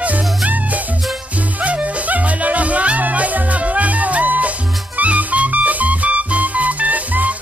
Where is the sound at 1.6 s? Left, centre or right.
Right.